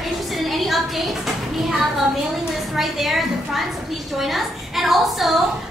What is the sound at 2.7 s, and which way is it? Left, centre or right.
A woman's voice, centre.